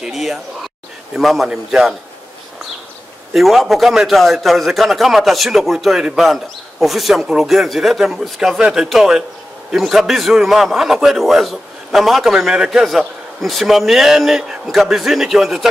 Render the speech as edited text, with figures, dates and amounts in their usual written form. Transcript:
Sheria. Ni mama ni mjane. Iwapo kama itawezekana, kama atashindwa kuitoa ile banda, ofisi ya mkurugenzi ilete skaveta itoe, imkabidhi huyu mama. Hana kweli uwezo, na mahakama imeelekeza msimamieni, mkabidhini kiwanja chake.